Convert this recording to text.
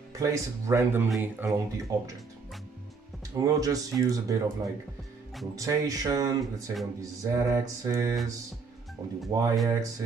Place it randomly along the object. And we'll just use a bit of like rotation, let's say on the Z axis, on the Y axis.